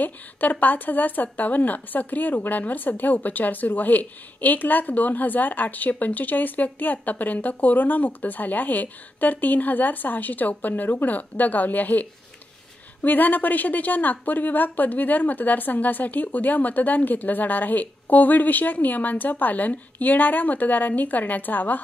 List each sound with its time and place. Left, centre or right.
0.0 s speech: left